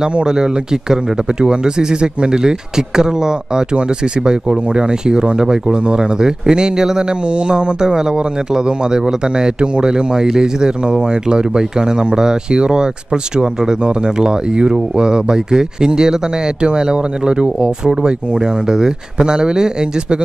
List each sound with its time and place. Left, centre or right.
0.0 s speech: centre